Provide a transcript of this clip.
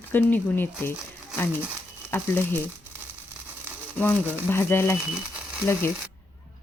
पटकन निघून येते आणि आपलं हे वांगं भाजायलाही लगेच.